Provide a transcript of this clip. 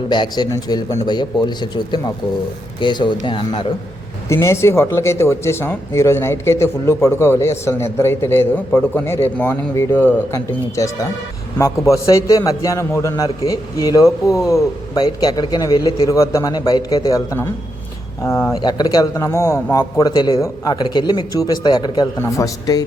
Back side నుంచి వెళ్ళిపోండి భయ్య, పోలీసులు చూస్తే మాకు కేసు అవుద్ది అని అన్నారు. తినేసి హోటల్కి అయితే వచ్చేసాం. ఈరోజు నైట్కి అయితే ఫుల్ పడుకోవాలి, అసలు నిద్ర అయితే లేదు. పడుకొని రేపు morning video continue చేస్తా. మాకు బస్సు అయితే మధ్యాహ్నం 3:30కి. ఈలోపు బయటకి ఎక్కడికైనా వెళ్ళి తిరిగి వద్దామని బయటకైతే వెళ్తున్నాం. ఎక్కడికి వెళ్తున్నామో మాకు కూడా తెలియదు. అక్కడికి వెళ్ళి మీకు చూపిస్తా ఎక్కడికి వెళ్తున్నాము. ఫస్ట్.